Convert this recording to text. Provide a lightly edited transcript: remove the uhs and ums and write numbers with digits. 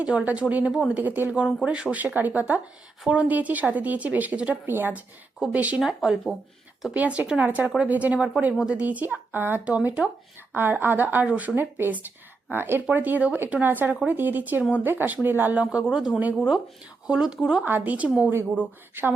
জলটা ঝরিয়ে নেবো। অন্যদিকে তেল গরম করে সর্ষে কারি পাতা ফোড়ন দিয়েছি, সাথে দিয়েছি বেশ কিছুটা পেঁয়াজ, খুব বেশি নয়, অল্প। তো পেঁয়াজটা একটু নাড়াচাড়া করে ভেজে নেওয়ার পর এর মধ্যে দিয়েছি টমেটো আর আদা আর রসুনের পেস্ট। এরপরে দিয়ে দেবো একটু নাড়াচাড়া করে দিয়ে দিচ্ছি এর মধ্যে কাশ্মীরি লাল লঙ্কা গুঁড়ো, ধনে গুঁড়ো, হলুদ গুঁড়ো আর দিয়েছি মৌরি গুঁড়ো।